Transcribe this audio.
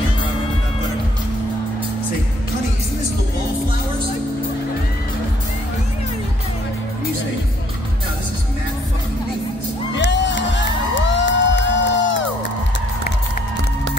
Say, honey, isn't this the Wallflowers? And you say, no, this is Matt fucking Nathanson. Yeah!